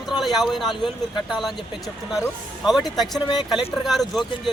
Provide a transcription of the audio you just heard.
సంవత్సరాల 54,000 మీరు కట్టాలని చెప్పి చెప్తున్నారు. కాబట్టి తక్షణమే కలెక్టర్ గారు జోక్యం.